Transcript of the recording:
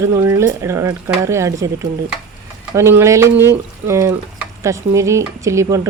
ഒരു നുള്ള് red colour add ചെയ്തിട്ടുണ്ട്. അപ്പോൾ നിങ്ങളതിൽ ഇനി കാശ്മീരി ചില്ലി പൗഡർ.